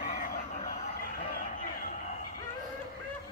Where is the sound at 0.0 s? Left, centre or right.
Left.